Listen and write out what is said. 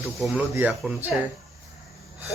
একটু কমলো, দিয়ে এখন হচ্ছে।